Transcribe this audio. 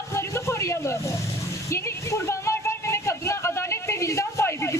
Haklarını koruyalım. Yeni kurbanlar vermemek adına adalet ve vicdan sahibi bir